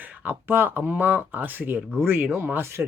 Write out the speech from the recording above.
அப்பா, அம்மா, ஆசிரியர், குரு, மாஸ்டர்.